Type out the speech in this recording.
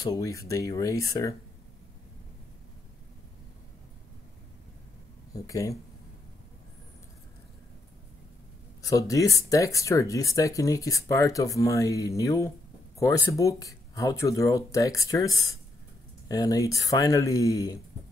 With the eraser. Okay. So this texture, this technique is part of my new course book, How to Draw Textures, and it's finally